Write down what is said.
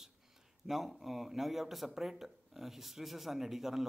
Now you have to separate hysteresis and eddy current.